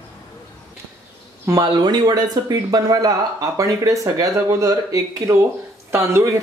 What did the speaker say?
मालवणी वड्याचं पीठ बनवायला आपण इकडे सगळ्यात अगोदर 1 किलो तांदूळ घेतले.